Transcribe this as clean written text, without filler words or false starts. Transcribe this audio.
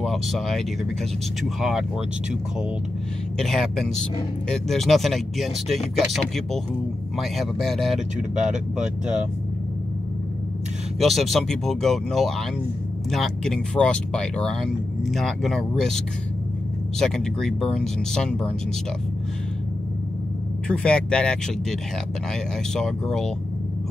Outside, either because it's too hot or it's too cold. It happens. There's nothing against it. You've got some people who might have a bad attitude about it, but you also have some people who go, no, I'm not getting frostbite, or I'm not going to risk second degree burns and sunburns and stuff. True fact, that actually did happen. I saw a girl